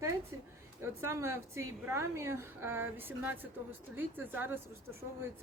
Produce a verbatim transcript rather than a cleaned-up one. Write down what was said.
І от саме в цій брамі вісімнадцятого століття зараз розташовується.